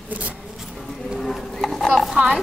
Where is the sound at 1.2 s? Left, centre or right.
Centre.